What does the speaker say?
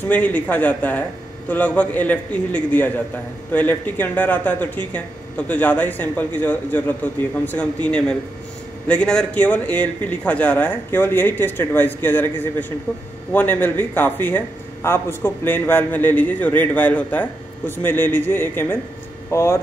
उसमें ही लिखा जाता है तो लगभग LFT ही लिख दिया जाता है। तो LFT के अंडर आता है तो ठीक है, तब तो ज़्यादा ही सैंपल की ज़रूरत होती है, कम से कम 3 ml। लेकिन अगर केवल ALP लिखा जा रहा है, केवल यही टेस्ट एडवाइस किया जा रहा है किसी पेशेंट को, 1 ml भी काफ़ी है। आप उसको प्लेन वायल में ले लीजिए, जो रेड वायल होता है उसमें ले लीजिए 1 ml और।